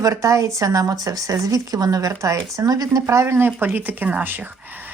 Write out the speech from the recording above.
Вертається нам оце все. Звідки воно вертається? Ну, від неправильної політики наших.